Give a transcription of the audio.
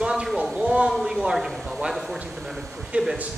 Gone through a long legal argument about why the 14th Amendment prohibits